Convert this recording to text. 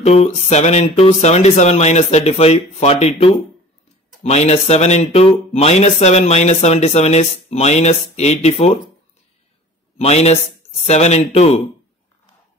To 7 into 77 minus 35, 42, minus 7 into minus 7 minus 77 is minus 84, minus 7 into.